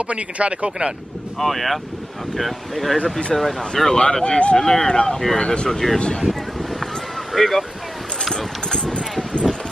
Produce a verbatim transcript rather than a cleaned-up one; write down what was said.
Open, you can try the coconut. Oh, yeah? Okay. Here's a piece of it right now. Is there a lot of juice in there or not? Here, this one's yours. Here you go. Oh.